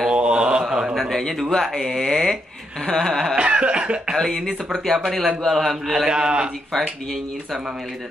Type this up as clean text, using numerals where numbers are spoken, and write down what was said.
Oh, nadanya dua eh. Kali ini seperti apa nih lagu Alhamdulillah Magic Five dinyanyiin sama Meli dan